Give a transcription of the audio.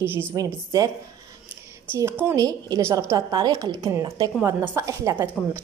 كيجي زوين بزاف. تيقوني الا جربتوا هاد الطريقة اللي كنعطيكم، هاد النصائح اللي عطيتكم.